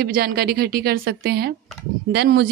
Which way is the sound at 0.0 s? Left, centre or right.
Right.